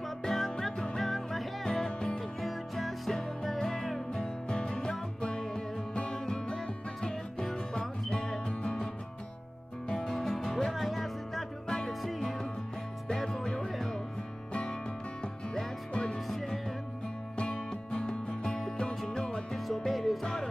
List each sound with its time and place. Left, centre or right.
0.2 s music: centre
1.6 s music: centre
2.4 s music: centre
4.2 s music: left
9.8 s music: centre
13.1 s music: centre
13.7 s music: centre
15.9 s music: left
16.3 s music: centre
17.4 s music: left
19.5 s music: centre